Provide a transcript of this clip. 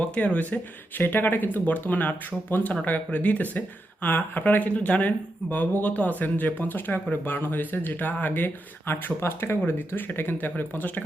বকেয়া রয়েছে সেই টাকাটা কিন্তু বর্তমানে 855 টাকা করে দিতেছে। আর আপনারা কিন্তু জানেন বা অবগত আছেন যে 50 টাকা করে বাড়ানো হয়েছে, যেটা আগে 805 টাকা করে দিত সেটা কিন্তু এখন 50 টাকা।